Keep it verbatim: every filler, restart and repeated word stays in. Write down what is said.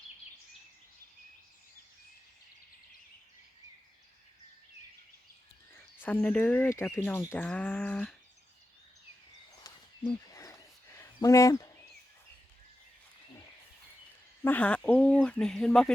สั่นนะเด้อจ้าพี่น้องจ้า มึง มึงแนม มาหาโอ้นี่เห็นบ่พี่